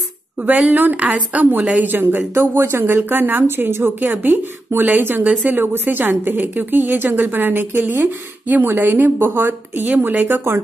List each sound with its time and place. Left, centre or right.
0.4 s a woman's voice: centre